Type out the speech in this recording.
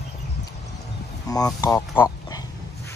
Makokok.